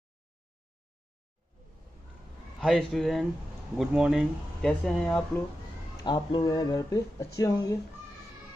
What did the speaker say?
Hi student, good morning. कैसे हैं आप लोग? आप लोग घर पे अच्छे होंगे।